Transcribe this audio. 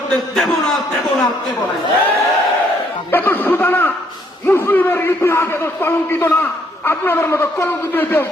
দেব না, দেব না, দেব না। এত সুদা না, মুসলিমের ইতিহাস এত কলঙ্কিত না, আপনাদের মতো কলঙ্কিত ইতিহাস।